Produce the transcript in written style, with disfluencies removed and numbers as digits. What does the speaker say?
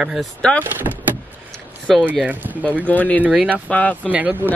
Her stuff. So yeah, but we're going in rain or fall, so I gonna go.